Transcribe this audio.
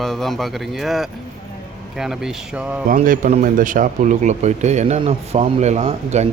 தான் பார்க்குறீங்க, canopy shop. வாங்க, இப்போ நம்ம இந்த ஷாப் உள்ளுக்குள்ளே போயிட்டு என்னென்ன ஃபார்ம்லலாம்.